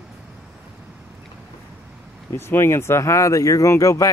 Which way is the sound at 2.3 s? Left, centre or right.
Left.